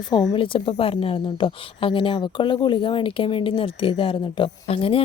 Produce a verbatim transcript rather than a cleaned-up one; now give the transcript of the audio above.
Phone വിളിച്ചപ്പോൾ പറഞ്ഞായിരുന്നു കേട്ടോ. അങ്ങനെ അവൾക്കുള്ള ഗുളിക മേടിക്കാൻ വേണ്ടി നിർത്തിയതായിരുന്നു കേട്ടോ. അങ്ങനെ.